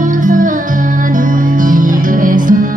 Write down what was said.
(no speech)